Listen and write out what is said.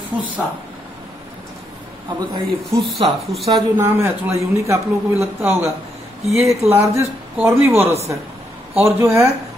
फुस्सा। अब बताइए फुस्सा, फुस्सा जो नाम है थोड़ा यूनिक आप लोगों को भी लगता होगा कि ये एक लार्जेस्ट कॉर्निवोरस है और जो है।